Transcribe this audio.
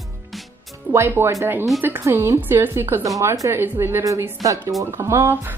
Whiteboard that I need to clean, seriously, because the marker is literally stuck, it won't come off.